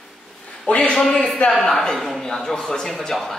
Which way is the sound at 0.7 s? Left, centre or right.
Left.